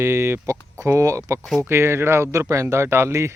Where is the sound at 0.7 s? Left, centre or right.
Right.